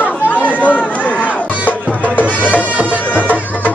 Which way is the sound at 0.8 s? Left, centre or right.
Left.